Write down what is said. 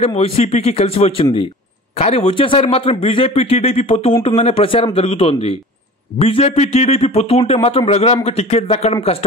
వైసీపీకి కలిసి వచ్చింది. కానీ వచ్చేసారి మాత్రం బీజేపీ టీడీపీ పొత్తు ఉంటుందనే ప్రచారం జరుగుతోంది. బీజేపీ టీడీపీ పొత్తు ఉంటే మాత్రం రఘురామకు టికెట్ దక్కడం కష్టం.